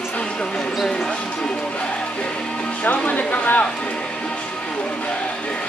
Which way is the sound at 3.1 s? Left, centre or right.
Left.